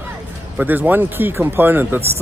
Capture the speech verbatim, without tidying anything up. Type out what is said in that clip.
But there's one key component that's